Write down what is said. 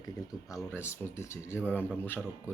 কিন্তু ভালো রেসপন্স দিচ্ছে। যেভাবে আমরা মোশাররফ।